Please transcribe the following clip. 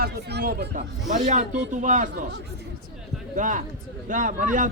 Півоберта. Мар'ян, тут уважно. Да, Мар'ян.